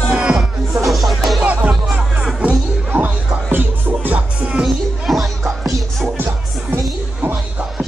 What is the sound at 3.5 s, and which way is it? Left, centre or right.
Music, right.